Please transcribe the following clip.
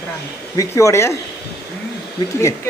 விக்கியோடைய விக்கிக்கு.